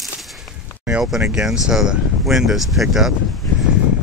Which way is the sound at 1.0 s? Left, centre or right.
Centre.